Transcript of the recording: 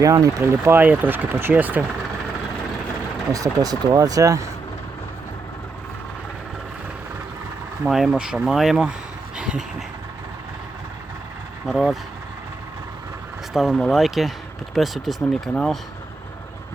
Дерев'яний, приліпає, трошки почистив. Ось така ситуація. Маємо, що маємо. Народ. Ставимо лайки, підписуйтесь на мій канал.